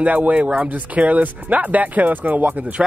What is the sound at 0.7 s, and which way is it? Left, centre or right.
Speech, right.